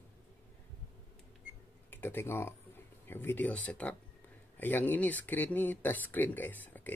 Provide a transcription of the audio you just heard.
Kita tengok video setup. Yang ini screen ni touch screen guys. Okey.